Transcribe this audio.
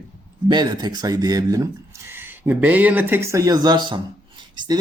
B de tek sayı diyebilirim. Şimdi B yerine tek sayı yazarsam istediğim